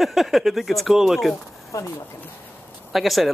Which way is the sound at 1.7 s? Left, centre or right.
Left.